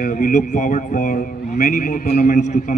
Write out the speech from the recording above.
We look forward for many more tournaments to come.